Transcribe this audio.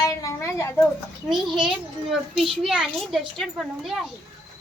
नाना जाधव. मी हे पिशवी आणि डस्टर बनवले आहे.